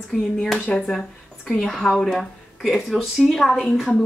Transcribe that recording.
Dat kun je neerzetten, dat kun je houden. Kun je eventueel sieraden in gaan doen.